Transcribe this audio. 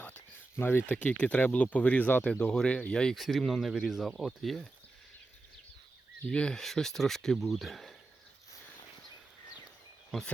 От. Навіть такі, які треба було повирізати догори, я їх все рівно не вирізав. От є. Є, щось трошки буде. Оце.